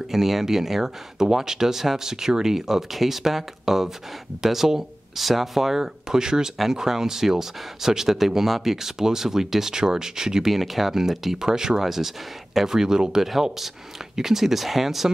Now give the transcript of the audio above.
In the ambient air. The watch does have security of caseback, of bezel, sapphire, pushers, and crown seals, such that they will not be explosively discharged should you be in a cabin that depressurizes. Every little bit helps. You can see this handsome